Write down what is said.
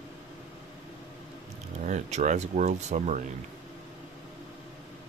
Alright, Jurassic World Submarine.